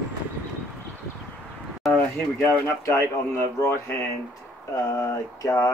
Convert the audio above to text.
Here we go, an update on the right hand guard.